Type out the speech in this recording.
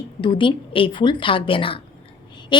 দুদিন এই ফুল থাকবে না।